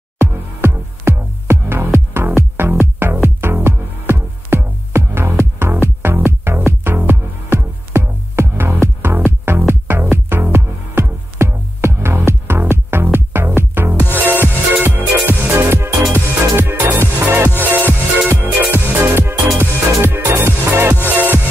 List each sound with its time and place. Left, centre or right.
0.2 s music: right